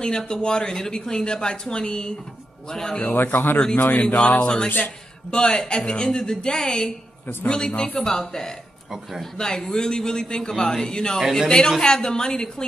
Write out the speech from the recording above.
Clean up the water, and it'll be cleaned up by 20, 20, Yeah, like $100 million. 2021 or something like that. But at the end of the day, That's not enough. really think about that. Okay. Like really, really think about it. You know, if they And let me don't have the money to clean